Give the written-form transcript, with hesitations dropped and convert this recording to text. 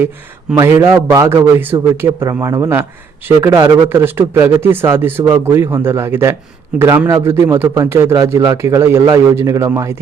ಮಹಿಳಾ ಭಾಗವಹಿಸುವಿಕೆ ಪ್ರಮಾಣವನ್ನು 60%ರಷ್ಟು ಪ್ರಗತಿ ಸಾಧಿಸುವ ಗುರಿ ಹೊಂದಲಾಗಿದೆ. ಗ್ರಾಮೀಣಾಭಿವೃದ್ಧಿ ಮತ್ತು ಪಂಚಾಯತ್ ರಾಜ್ ಇಲಾಖೆಗಳ ಎಲ್ಲ ಯೋಜನೆಗಳ ಮಾಹಿತಿ.